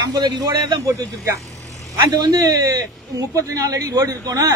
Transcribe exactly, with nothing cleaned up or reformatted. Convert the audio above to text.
ஐம்பது அடி ரோடே தான் போட்டு வச்சிருக்கேன். அந்த வந்து முப்பத்தி நாலு அடி ரோடு இருக்கணும்.